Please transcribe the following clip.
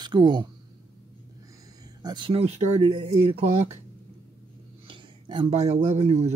School. That snow started at 8 o'clock, and by 11 it was